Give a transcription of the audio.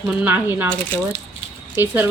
म्हणून आहे नाव त्याच्यावर. हे सर्व.